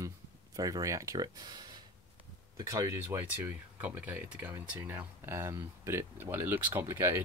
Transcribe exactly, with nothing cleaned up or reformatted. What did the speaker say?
Very, very accurate. The code is way too complicated to go into now, um, but it well, it looks complicated.